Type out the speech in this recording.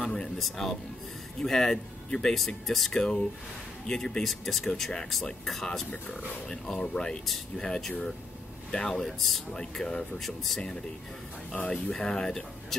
In this album. You had your basic disco, tracks like Cosmic Girl and All Right. You had your ballads like Virtual Insanity. You had